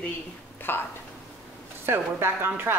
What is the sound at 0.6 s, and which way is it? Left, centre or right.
Speech, left.